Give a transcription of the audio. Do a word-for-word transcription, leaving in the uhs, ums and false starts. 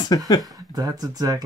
That's exactly.